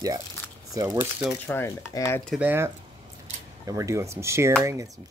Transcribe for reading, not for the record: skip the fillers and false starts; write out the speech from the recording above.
Yeah, so we're still trying to add to that. And we're doing some sharing and some